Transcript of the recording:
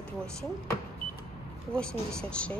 8, 86.